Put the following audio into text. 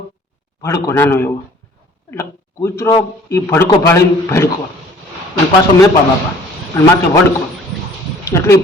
ભડકો નાનો એવો. એટલે કૂતરો એ ભડકો ભાળીને ભડકો અને પાછો મેપા બાપા અને માથે ભડકો, એટલે.